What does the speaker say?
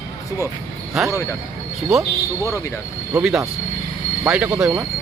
শুভ। হ্যাঁ? শুভ রবিদাস। শুভ? শুভ রবিদাস। রবিদাস। বাড়িটা কোথায় ওনার?